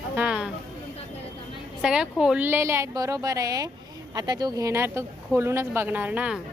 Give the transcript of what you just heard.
हां, सगळ्या खोललेल्या आहेत, बरोबर आहे. आता जो घेणार तो खोलूनच बघणार ना.